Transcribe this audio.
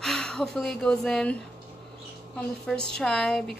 Hopefully it goes in on the first try.